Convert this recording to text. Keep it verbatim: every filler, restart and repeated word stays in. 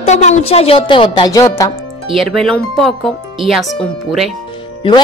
Toma un chayote o tayota, hiérvelo un poco y haz un puré. Luego